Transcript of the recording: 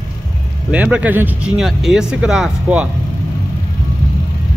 Lembra que a gente tinha esse gráfico, ó.